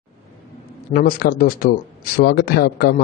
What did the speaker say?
नमस्कार दोस्तों, स्वागत है आपका।